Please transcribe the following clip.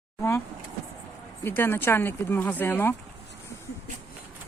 О, іде начальник від магазину.